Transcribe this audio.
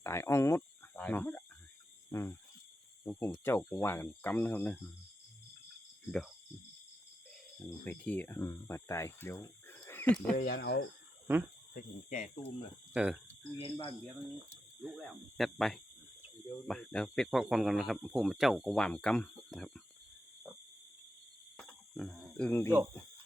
ต๋ายอ่องหมด ต๋ายหมดอะ หลวงปู่เจ้าก็ว่ากั๋นกำนะครับเนาะ เดี๋ยว ไปตี้อะ ว่าต๋าย เดี๋ยวยันเอา ใส่ถุงแจ่ตู้มเลย เออ ตู้เย็นบ้านเบียร์มันลุแล้ว จัดไป ไป เดี๋ยวเป๊กพักผ่อนก่อนนะครับ ผู้มาเจ้าก็ว่ามันกำนะครับ อึ่งดี โอ้